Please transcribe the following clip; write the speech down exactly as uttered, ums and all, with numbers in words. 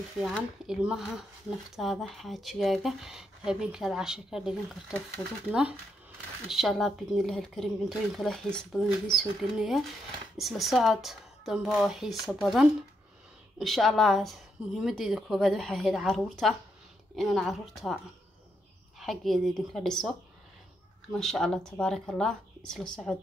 Fiican ilmaha, naftaada, xaajigaaga, habeenkaad casho ka dhigan karto fududna, insha Allah biidnillahi alkariim. Cuntooyin kale xiisa badan idiin soo gelinaya, isla socod dambe oo xiisa badan insha Allah. Muhiimadeyda koowaad waxay ahayd caruurta, inaan caruurta xaggeeda idinka dhiso. Maasha Allah, tabaaraka Allah. Isla socod.